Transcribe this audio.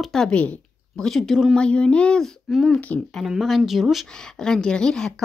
طبيعي. بغيتو ديروا المايونيز ممكن، أنا ما غنديروش، غندير غير هكا.